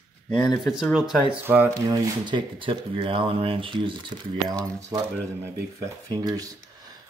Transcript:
And if it's a real tight spot, you know, you can take the tip of your Allen wrench, use the tip of your Allen. It's a lot better than my big fat fingers.